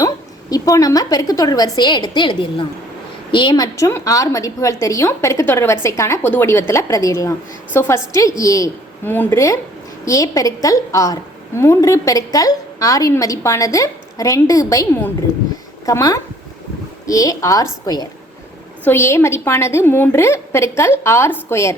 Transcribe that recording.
இப்போ நம்ம பெருக்குத்தொடர் வரிசையை எடுத்து எழுதிடலாம். ஏ மற்றும் ஆர் மதிப்புகள் தெரியும். பெருக்குத்தொடர் வரிசைக்கான பொது வடிவத்தில் பிரதியிடலாம். ஸோ ஃபஸ்ட்டு ஏ 3, ஏ பெருக்கல் ஆர் 3 பெருக்கல் ஆரின் மதிப்பானது 2/3 comma A R square. So A மதிப்பானது 3 பெருக்கல் ஆர் ஸ்கொயர்.